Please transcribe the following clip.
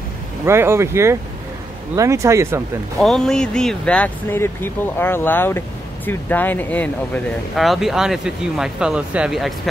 Right over here, let me tell you something. Only the vaccinated people are allowed to dine in over there. All right, I'll be honest with you, my fellow savvy expats.